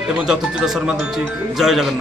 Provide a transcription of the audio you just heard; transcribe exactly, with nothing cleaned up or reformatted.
ଏବଂ ଯଥୋଚିତ ସମ୍ମାନ ଦେଉଛି। ଜୟ ଜଗନ୍ନାଥ।